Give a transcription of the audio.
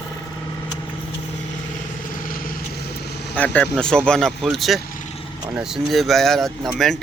આ ટાઈપના શોભાના ફૂલ છે અને સંજયભાઈ આ રીતના.